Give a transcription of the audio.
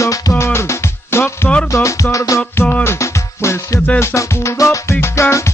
Doctor, doctor, doctor, doctor, pues si ese zancudo pica.